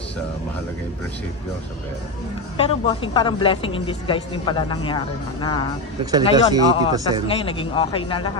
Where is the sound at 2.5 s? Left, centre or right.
Centre.